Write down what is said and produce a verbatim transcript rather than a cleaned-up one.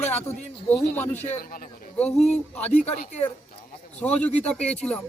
এতদিন বহু মানুষের, বহু আধিকারিকের সহযোগিতা পেয়েছিলাম।